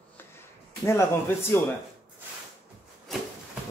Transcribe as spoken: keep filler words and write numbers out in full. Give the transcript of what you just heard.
Nella confezione.